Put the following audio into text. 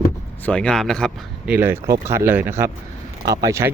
สวยงามนะครับ นี่เลยครบครันเลยนะครับ เอาไปใช้